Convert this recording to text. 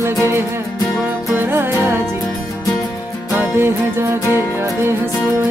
लगे हैं हुआ पराया जी, आधे हैं जागे आधे हैं सोए।